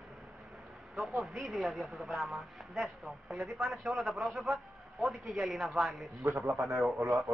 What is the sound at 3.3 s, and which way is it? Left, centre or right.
Speech, right.